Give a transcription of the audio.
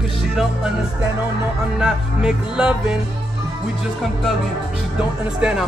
Cause she don't understand, oh no, I'm not McLovin. We just come thuggin'. She don't understand.